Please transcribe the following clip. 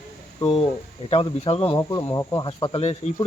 তো এটা আমাদের বিশালগড় মহকুমা হাসপাতালে এই।